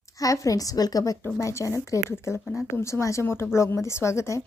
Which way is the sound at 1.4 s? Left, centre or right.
Left.